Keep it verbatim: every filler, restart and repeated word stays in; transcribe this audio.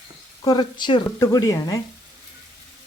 കുറച്ച് പുട്ടുപൊടിയാണേ.